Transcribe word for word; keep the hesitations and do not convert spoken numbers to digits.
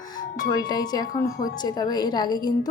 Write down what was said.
ঝোলটাই যে এখন হচ্ছে, তবে এর আগে কিন্তু।